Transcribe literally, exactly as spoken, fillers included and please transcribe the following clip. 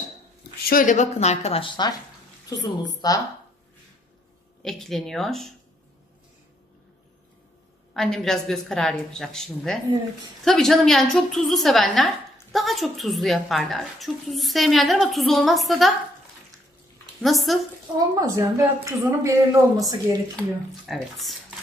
Şöyle bakın arkadaşlar. Tuzumuz da ekleniyor. Annem biraz göz kararı yapacak şimdi. Evet. Tabii canım, yani çok tuzlu sevenler daha çok tuzlu yaparlar. Çok tuzlu sevmeyenler, ama tuz olmazsa da nasıl? Olmaz yani. Biraz tuzunun belirli olması gerekiyor. Evet.